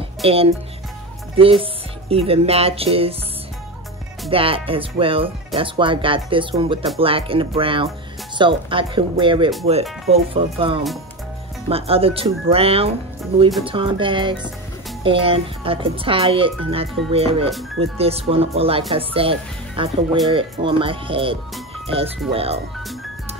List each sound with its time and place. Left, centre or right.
0.2 s speech: centre
1.3 s music: centre
4.3 s speech: centre